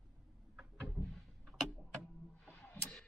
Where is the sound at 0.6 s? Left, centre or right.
Centre.